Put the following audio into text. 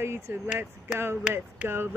You to let's go, let's go.